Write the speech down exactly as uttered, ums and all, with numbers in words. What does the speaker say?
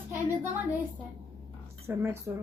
Sevmez ama neyse. Sevmek zorunda.